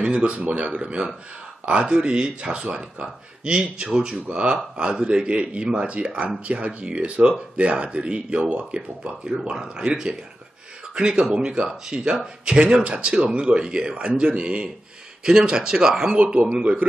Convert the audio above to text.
재밌는 것은 뭐냐 그러면 아들이 자수하니까 이 저주가 아들에게 임하지 않게 하기 위해서 내 아들이 여호와께 복받기를 원하노라 이렇게 얘기하는 거예요. 그러니까 뭡니까? 시작. 개념 자체가 없는 거예요. 이게 완전히 개념 자체가 아무것도 없는 거예요.